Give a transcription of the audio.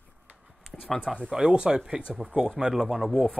It's fantastic. I also picked up, of course, Medal of Honor